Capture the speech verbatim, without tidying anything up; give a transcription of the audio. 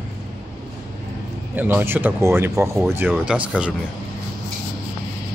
Не, ну а что такого они плохого делают, а, скажи мне?